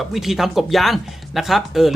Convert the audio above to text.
วิธีทำกบยางนะครับ